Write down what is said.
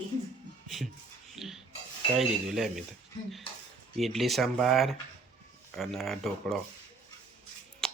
કહી દીધું લે મેં તો. ઇડલી સાંભાર અને ઢોકળો.